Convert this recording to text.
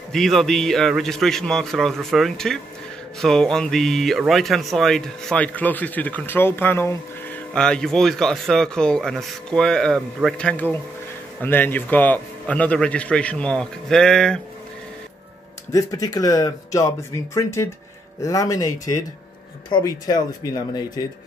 These are the registration marks that I was referring to. So on the right hand side, side closest to the control panel, you've always got a circle and a square, rectangle, and then you've got another registration mark there. This particular job has been printed, laminated. You can probably tell it's been laminated.